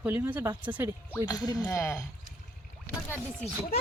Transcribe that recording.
ফলি মাছের বাচ্চা ছেড়ে ওই পুকুরের মধ্যে। হ্যাঁ। দিছি।